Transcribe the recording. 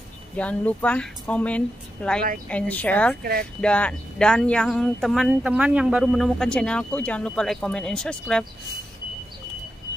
Jangan lupa komen, like, and share. Dan yang teman-teman yang baru menemukan channelku, jangan lupa like, comment, and subscribe.